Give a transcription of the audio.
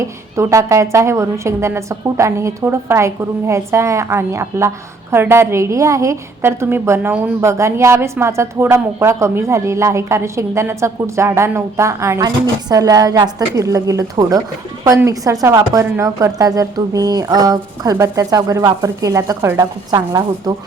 तो टाकायचा आहे. वरून शेंगदाण्याचा कूट आणि हे थोडं फ्राय करून घ्यायचं आहे आणि आपला खरडा रेडी आहे. तर तुम्ही बनवून बघा. आणि यावेळेस माझा थोडा मोकळा कमी झालेला आहे, कारण शेंगदाण्याचा कूट जाडा नव्हता आणि मिक्सरला जास्त फिरलं गेलं थोडं. पण मिक्सरचा वापर न करता जर तुम्ही खलबत्त्याचा वगैरे वापर केला तर खरडा खूप चांगला होतो.